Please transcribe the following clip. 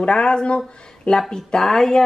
Durazno, la pitaya.